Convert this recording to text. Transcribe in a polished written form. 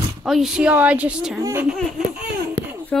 Oh, you see how I just turned him? So.